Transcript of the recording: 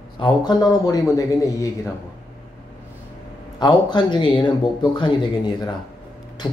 9칸 나눠버리면 되겠네, 이 얘기라고. 9칸 중에 얘는 뭐 몇 칸이 되겠니, 얘들아? 두